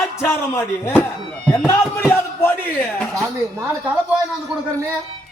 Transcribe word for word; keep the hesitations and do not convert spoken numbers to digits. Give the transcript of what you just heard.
ஆச்சாரமாடி, என்னால் முடியாது போடி. சாமி, நான் களை போய் வந்து கொடுக்குறேனே.